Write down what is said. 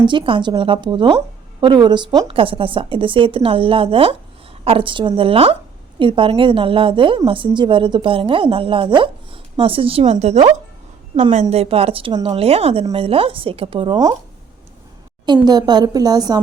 5 காஞ்ச மிளகாய் போதும். ஒரு ஸ்பூன் கசகசா. இதை சேர்த்து நல்லா அதை அரைச்சிட்டு வந்துடலாம். இது பாருங்கள், இது நல்லா அது மசிஞ்சு வருது பாருங்கள். நல்லா அது மசிஞ்சு வந்ததும் நம்ம இந்த இப்போ அரைச்சிட்டு வந்தோம் இல்லையா, அதை நம்ம இதில் சேர்க்க போகிறோம். இந்த பருப்பில்லா.